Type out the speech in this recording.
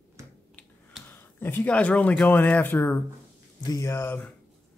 If you guys are only going after the